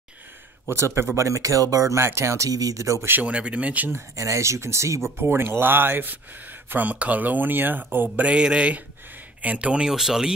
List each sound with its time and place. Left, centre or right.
0.7 s a man's voice: right
1.1 s speech: right
2.0 s speech: right
3.2 s speech: centre
4.1 s speech: right
5.1 s speech: right
8.3 s speech: centre
9.8 s speech: centre